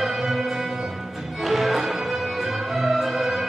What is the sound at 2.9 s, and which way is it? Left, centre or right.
Music, centre.